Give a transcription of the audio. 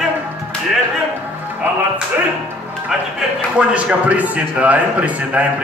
Терпим. Молодцы. А теперь тихонечко приседаем, приседаем.